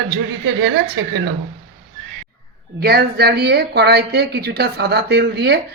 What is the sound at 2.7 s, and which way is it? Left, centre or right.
Speech, right.